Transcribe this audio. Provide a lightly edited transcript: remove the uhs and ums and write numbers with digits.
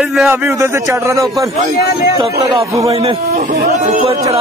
मैं अभी उधर से चढ़ रहा था ऊपर, तब तक आपू भाई ने ऊपर चढ़ा।